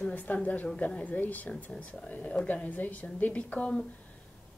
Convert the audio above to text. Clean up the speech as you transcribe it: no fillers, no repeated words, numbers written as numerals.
Standards Organizations and so, organization, they become